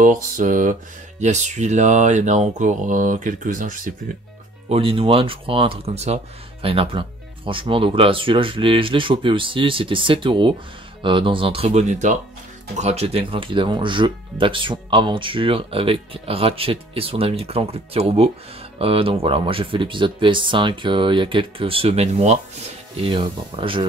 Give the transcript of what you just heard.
Il y a celui-là, il y en a encore quelques-uns, je sais plus. All in One, je crois, un truc comme ça. Enfin, il y en a plein. Franchement, donc là, celui-là, je l'ai chopé aussi. C'était 7 € dans un très bon état. Donc Ratchet & Clank, évidemment, jeu d'action-aventure avec Ratchet et son ami Clank, le petit robot. Donc voilà, moi j'ai fait l'épisode PS5 il y a quelques semaines, mois. Et bon voilà,